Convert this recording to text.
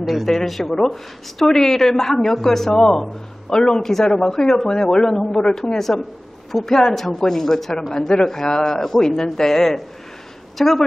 되겠다 이런 식으로 스토리를 막 엮어서 언론 기사로 막 흘려보내고 언론 홍보를 통해서 부패한 정권인 것처럼 만들어 가고 있는데 제가 볼